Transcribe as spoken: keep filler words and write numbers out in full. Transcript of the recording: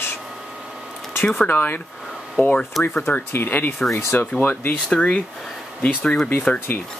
Two for nine or three for thirteen, any three. So if you want these three, these three would be thirteen.